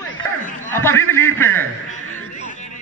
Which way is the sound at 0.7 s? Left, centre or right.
Centre.